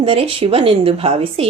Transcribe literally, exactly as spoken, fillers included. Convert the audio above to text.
ಅಂದರೆ ಶಿವನೆಂದು ಭಾವಿಸಿ.